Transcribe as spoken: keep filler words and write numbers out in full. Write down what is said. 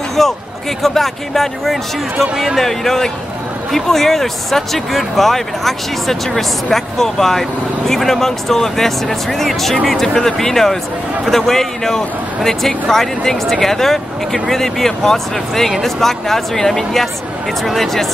Go. Okay, come back. Hey man, you're wearing shoes, don't be in there. You know, like, people here, there's such a good vibe and actually such a respectful vibe, even amongst all of this. And it's really a tribute to Filipinos for the way, you know, when they take pride in things together, it can really be a positive thing. And this Black Nazarene, I mean, yes, it's religious.